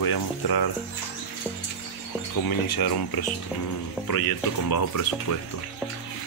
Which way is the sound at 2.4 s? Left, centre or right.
Left.